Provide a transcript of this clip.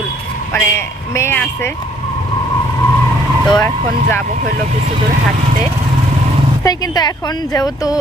মানে মেয়ে আছে, তো এখন যাব হইলো কিছু দূর হাঁটতে। তাই কিন্তু এখন যেহেতু